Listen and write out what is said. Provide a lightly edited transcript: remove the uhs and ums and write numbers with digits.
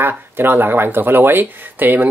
Cho nên là các bạn cần phải lưu ý. Thì mình.